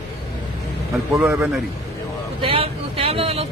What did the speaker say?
Al pueblo de Benerí. Usted habla de los